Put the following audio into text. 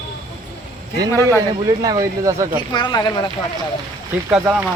जिंदगी बुलेट नाही बघितलं जसं. किक मारा लागेल मला असं वाटतं आता. ठीक का, चला.